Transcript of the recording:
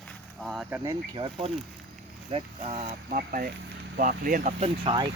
จะเน้นเขียวแอปเปิ้ล และ มาไปฝากเลี้ยงกับต้นสาย